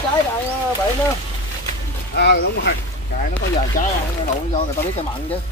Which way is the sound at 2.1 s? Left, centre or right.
Left.